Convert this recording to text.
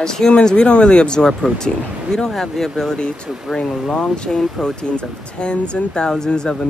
As humans, we don't really absorb protein. We don't have the ability to bring long chain proteins of tens and thousands of